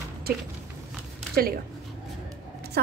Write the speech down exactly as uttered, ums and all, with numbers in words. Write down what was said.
ठीक है, चलेगा।